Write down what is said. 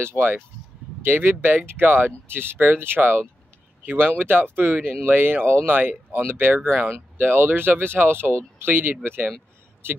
His wife. David begged God to spare the child. He went without food and lay all night on the bare ground. The elders of his household pleaded with him to